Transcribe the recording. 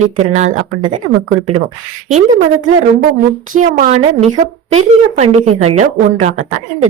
திருநாள் அப்படின்றத நம்ம குறிப்பிடுவோம். இந்து மதத்துல ரொம்ப முக்கியமான மிகப்பெரிய பண்டிகைகள்ல ஒன்றாகத்தான் இந்த